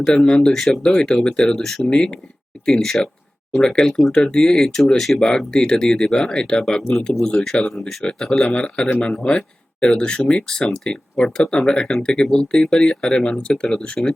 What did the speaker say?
এটার মান হিসাব দাও, এটা হবে 13.37। তোমরা ক্যালকুলেটর দিয়ে এই 84 ভাগ দিয়ে এটা দিয়ে দিবা, এটা ভাগগুলো তো বুঝোই, সাধারণ বিষয়। তাহলে আমার আর এর মান হয় 13 দশমিক সামথিং, অর্থাৎ আমরা এখান থেকে বলতেই পারি আর এর মান হচ্ছে 13 দশমিক।